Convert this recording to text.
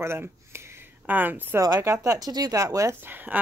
For them. So I got that to do that with.